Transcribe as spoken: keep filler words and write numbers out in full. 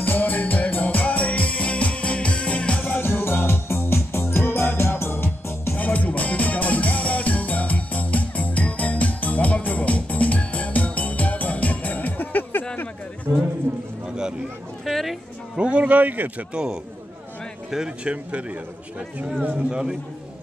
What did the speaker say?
ძალიან მაგარი. მაგარია. ფერი? როგორ გაიკეთე თო? ფერი ჩემი ფერია რა, სხვა შორის ეს არის.